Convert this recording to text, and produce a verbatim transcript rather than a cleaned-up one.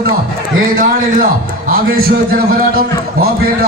ഈ നാളിലിതാ ആവേശോജ്വല പോരാട്ടം. ഓപിന്റെ.